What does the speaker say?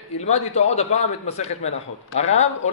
ילמד איתו עוד הפעם את מסכת מנחות. הרב.